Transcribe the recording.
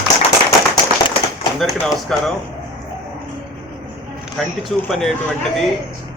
అందరికీ నమస్కారం. కంటి చూపు అనేటువంటిది